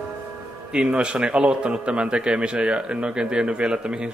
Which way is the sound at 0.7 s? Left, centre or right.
Right.